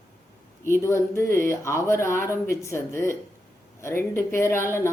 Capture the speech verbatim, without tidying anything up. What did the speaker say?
இது வந்து அவர் ஆரம்பித்தது. ரெண்டு பேரால்.